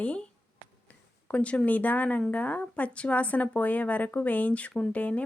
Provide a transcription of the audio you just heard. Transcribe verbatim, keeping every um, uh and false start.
కొంచెం నిదానంగా పచ్చివాసన పోయే వరకు వేయించుకుంటేనే.